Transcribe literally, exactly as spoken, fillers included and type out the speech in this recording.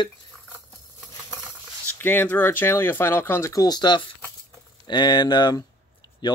Scan through our channel, you'll find all kinds of cool stuff. And um,